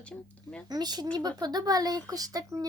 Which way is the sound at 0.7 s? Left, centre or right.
Right.